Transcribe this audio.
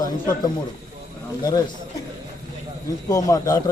ఇంకో తమ్ముడు నరేష్, ఇంకో మా డాక్టర్.